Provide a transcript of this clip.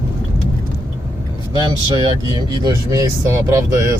Wnętrze, jak i ilość miejsca naprawdę jest.